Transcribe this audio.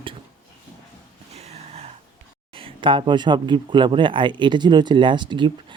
তারপর সব গিফট খোলার পরে আর এটা ছিল হচ্ছে লাস্ট গিফট।